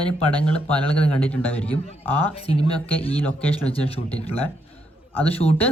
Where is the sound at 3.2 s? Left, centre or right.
Centre.